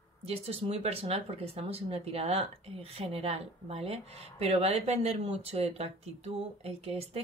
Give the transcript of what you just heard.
Y esto es muy personal porque estamos en una tirada general, ¿vale? Pero va a depender mucho de tu actitud el que este